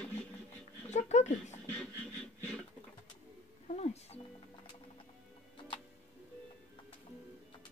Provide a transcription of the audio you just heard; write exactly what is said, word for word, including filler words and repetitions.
Got cookies. How nice.